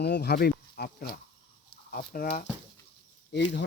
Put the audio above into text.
কোনোভাবে আপনারা এই ধরনের।